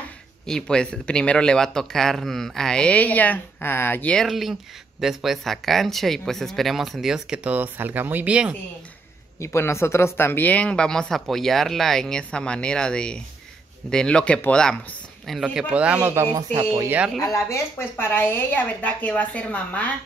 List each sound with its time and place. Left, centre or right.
0.5 s speech: centre; by 4.1 s left
4.3 s speech: centre; by 8.3 s right
8.3 s speech: centre
9.4 s speech: left; by 15.4 s centre
15.7 s speech: centre
16.3 s speech: right
17.3 s speech: left; by 19.9 s centre